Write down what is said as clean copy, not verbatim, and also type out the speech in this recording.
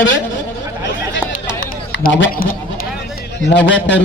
नव.